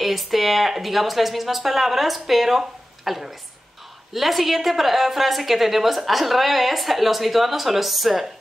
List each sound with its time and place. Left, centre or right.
0.0 s a woman's voice: centre